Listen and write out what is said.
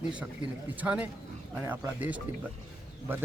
શક્તિને પીછાને અને આપણા દેશની.